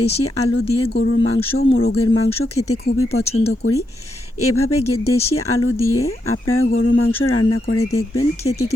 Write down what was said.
দেশি আলু দিয়ে গরুর মাংস, মোরগের মাংস খেতে খুবই পছন্দ করি। এভাবে দেশি আলু দিয়ে আপনারা গরুর মাংস রান্না করে দেখবেন, খেতে।